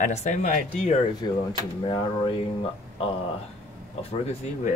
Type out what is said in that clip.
And the same idea, if you want to measuring a frequency, we